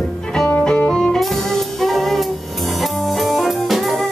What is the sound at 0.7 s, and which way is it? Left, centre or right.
Music, left.